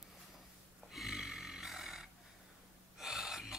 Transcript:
No.